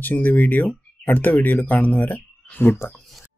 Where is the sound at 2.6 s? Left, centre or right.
Left.